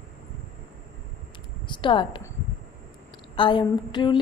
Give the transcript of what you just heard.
Start. I am truly